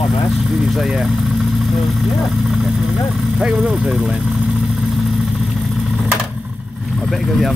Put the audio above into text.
Mass. Did you say yeah? Yeah. Okay. There we go. Take a little doodle in. I better go the other.